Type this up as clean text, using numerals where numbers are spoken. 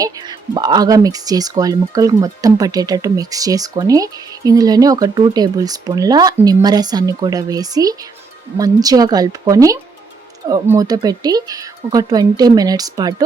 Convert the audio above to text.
బాగా మిక్స్ చేసుకోవాలి. ముక్కలకు మొత్తం పట్టేటట్టు మిక్స్ చేసుకొని ఇందులోనే ఒక 2 టేబుల్ స్పూన్ల నిమ్మరసాన్ని కూడా వేసి మంచిగా కలుపుకొని మూత పెట్టి ఒక 20 మినిట్స్ పాటు.